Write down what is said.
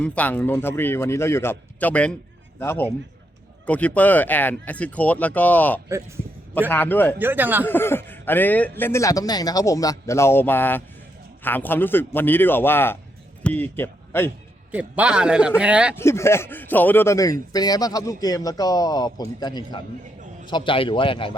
ฝั่งนนทบุรีวันนี้เราอยู่กับเจ้าเบนซ์นะครับผม goalkeeper and assist coach แล้วก็ประธานด้วย เยอะจังอะ อันนี้เล่นได้หลายตำแหน่งนะครับผมนะ เดี๋ยวเรามาถามความรู้สึกวันนี้ดีกว่าว่าที่เก็บ เอ้ย เก็บบ้าอะไรล่ะแพ้ ที่แพ้2-1เป็นยังไงบ้างครับลูกเกมแล้วก็ผลการแข่งขันชอบใจหรือว่ายังไงบ้าง